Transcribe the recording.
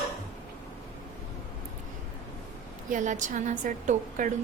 याला छान असं टोक काढून.